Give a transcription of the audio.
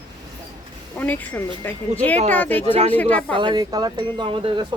অনেক সুন্দর দেখেন, যেটা দেখছেন সেটা পাবেন। এই কালারটা কিন্তু আমাদের কাছে।